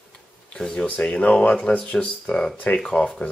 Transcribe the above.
Because you'll say, you know what, let's just take off because